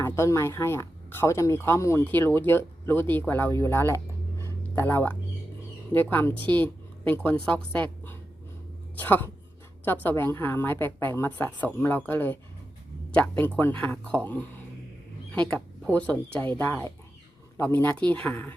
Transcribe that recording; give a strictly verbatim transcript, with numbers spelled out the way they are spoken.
ต้นไม้ให้อ่ะ เขาจะมีข้อมูลที่รู้เยอะรู้ดีกว่าเราอยู่แล้วแหละ แต่เราอะ ด้วยความที่เป็นคนซอกแซก ชอบชอบแสวงหาไม้แปลกๆมาสะสมเราก็เลย จะเป็นคนหาของ ให้กับผู้สนใจได้ เรามีหน้าที่หา